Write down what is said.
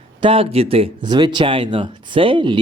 Так, діти, звичайно, це